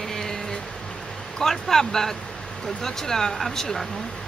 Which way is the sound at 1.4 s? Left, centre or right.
Centre.